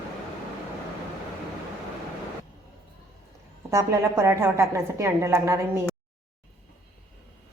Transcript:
आता आपल्याला पराठ्यावर टाकण्यासाठी अंडे लागणार आहे. मी.